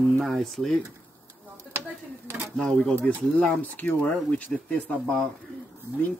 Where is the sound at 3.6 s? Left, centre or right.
Left.